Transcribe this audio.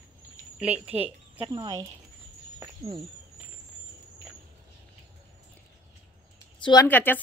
เละเทะจักหน่อย สวนก็จะ